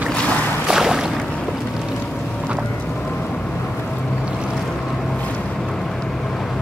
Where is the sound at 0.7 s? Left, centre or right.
Centre.